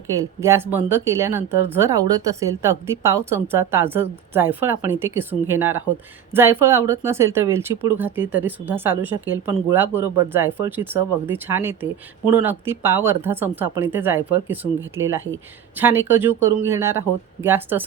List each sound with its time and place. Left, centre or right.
0.3 s speech: centre
15.8 s speech: centre